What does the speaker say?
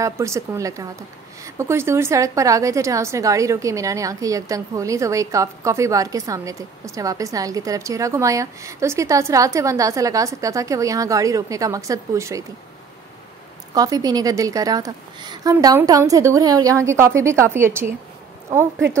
पुरसकून लग रहा था। वो कुछ दूर सड़क पर आ गए थे जहां उसने गाड़ी रोकी। मीना ने आंखें यकदम खोली तो वह एक कॉफ़ी बार के सामने थे। उसने वापस नाइल की तरफ चेहरा घुमाया तो उसके तासुरात से वो अंदाज़ा लगा सकता था कि वो यहाँ गाड़ी रोकने का मकसद पूछ रही थी। कॉफ़ी पीने का दिल कर रहा था। हम डाउनटाउन से दूर हैं और यहाँ की कॉफ़ी भी काफ़ी अच्छी है। ओह, फिर तो।